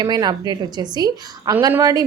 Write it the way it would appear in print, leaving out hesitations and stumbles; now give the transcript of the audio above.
ఏమైనా అప్డేట్ వచ్చేసి అంగన్వాడీ.